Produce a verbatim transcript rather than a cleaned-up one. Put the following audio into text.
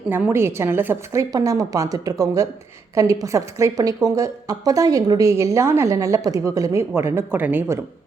நம்முடைய சேனலை சப்ஸ்கிரைப் பண்ணாமல் பார்த்துட்ருக்கோங்க கண்டிப்பாக சப்ஸ்கிரைப் பண்ணிக்கோங்க. அப்போ தான் எங்களுடைய எல்லா நல்ல நல்ல பதிவுகளுமே உடனுக்குடனே வரும்.